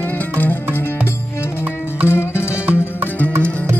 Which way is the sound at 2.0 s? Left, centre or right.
Left.